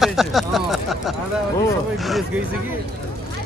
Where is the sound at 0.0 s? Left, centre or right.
Centre.